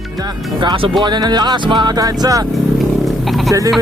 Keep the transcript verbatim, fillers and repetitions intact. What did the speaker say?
Na, magkakasubukan na ng lakas mga kagansa. Sa